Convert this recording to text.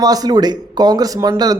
നവാസിലൂടെ കോൺഗ്രസ് മണ്ഡലം.